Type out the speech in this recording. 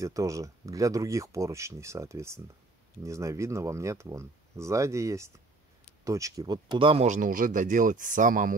Тоже для других поручней, соответственно. Не знаю, видно вам, нет, вон сзади есть точки. Вот туда можно уже доделать самому.